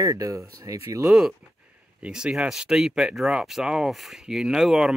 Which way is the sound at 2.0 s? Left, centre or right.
Centre.